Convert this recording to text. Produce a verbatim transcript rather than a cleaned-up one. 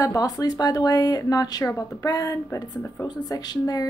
Bosley's, by the way. Not sure about the brand, but it's in the frozen section there.